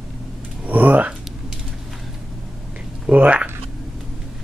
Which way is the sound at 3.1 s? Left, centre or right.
Right.